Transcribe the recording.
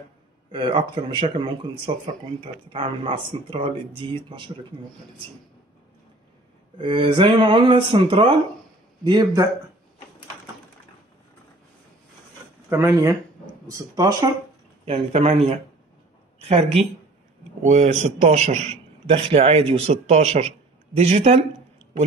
أكتر مشاكل ممكن تصادفك وانت بتتعامل مع السنترال ال D 1232. زي ما قلنا السنترال بيبدأ 8 و16، يعني 8 خارجي و16 داخلي عادي و16 digital.